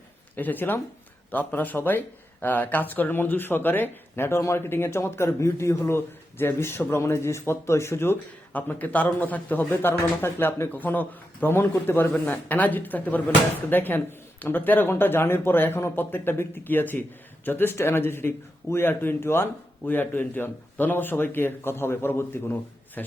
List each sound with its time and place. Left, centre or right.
0.3 s speech: left
8.5 s speech: left
23.0 s speech: left